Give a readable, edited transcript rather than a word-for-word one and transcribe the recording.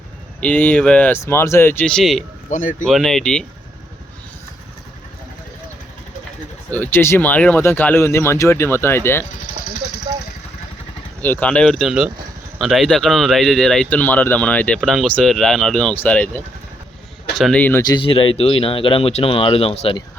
ఇది small size వచ్చేసి 180. 180 వచ్చేసి మార్కెట్ మొత్తం ఖాళీగా ఉంది, మంచి పట్టింది మొత్తం అయితే. కండ పెడుతుండు మన రైతు. అక్కడ ఉన్న రైతు అయితే రైతుని మాట్లాడదాం మనం అయితే. ఎప్పటికి వస్తుంది డ్రాగన్ అడుగుదాం ఒకసారి అయితే. చూడండి, ఈయన వచ్చేసి రైతు. ఈయన ఎక్కడానికి వచ్చినా మనం అడుగుదాం ఒకసారి.